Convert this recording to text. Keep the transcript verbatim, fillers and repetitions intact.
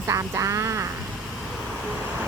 สามจ้า